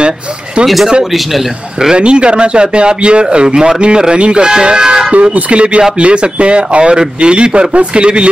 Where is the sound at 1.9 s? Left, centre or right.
Right.